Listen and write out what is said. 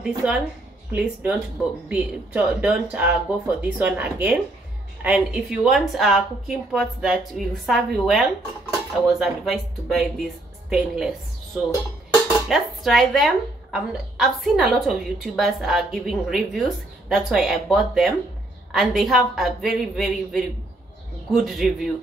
This one, please don't go for this one again. And if you want a cooking pot that will serve you well, I was advised to buy this stainless. So let's try them. I've seen a lot of YouTubers are giving reviews, that's why I bought them, and they have a very, very, very good review.